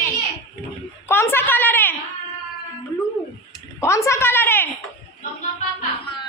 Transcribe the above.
कौन सा कलर है? ब्लू। कौन सा कलर है?